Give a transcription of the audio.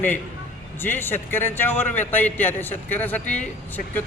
जी शेतकऱ्यांच्यावर व्यथा येते त्या शेतकऱ्यासाठी शक्यतो.